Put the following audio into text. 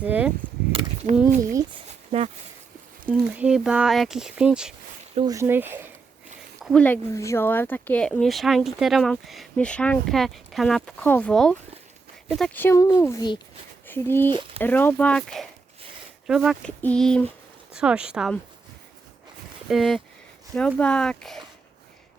Nic. Na chyba jakich pięć różnych kulek wziąłem, takie mieszanki. Teraz mam mieszankę kanapkową. To tak się mówi, czyli robak i coś tam. Robak.